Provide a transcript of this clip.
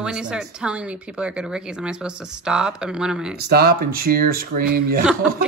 When you start telling me people are good Rickies, am I supposed to stop? And what am I? Stop and cheer, scream, yell.